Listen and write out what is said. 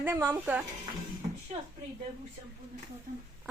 Де мамка? Щас прийде, гусям понесла там.